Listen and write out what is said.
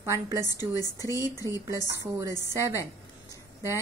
1 plus 2 is 3, 3 plus 4 is 7. Then